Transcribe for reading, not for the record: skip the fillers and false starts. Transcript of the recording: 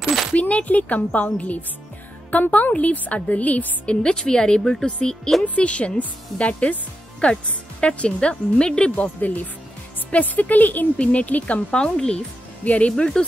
To pinnately compound leaves. Compound leaves are the leaves in which we are able to see incisions, that is, cuts touching the midrib of the leaf. Specifically in pinnately compound leaf, we are able to